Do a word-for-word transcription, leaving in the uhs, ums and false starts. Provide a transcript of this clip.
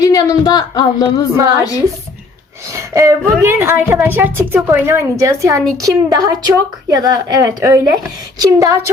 Bugün yanımda ablamız var. Maris. Ee, Bugün arkadaşlar TikTok oyunu oynayacağız. Yani kim daha çok ya da evet öyle. Kim daha çok